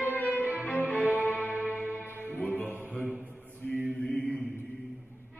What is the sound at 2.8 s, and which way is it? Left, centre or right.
Mantra, right.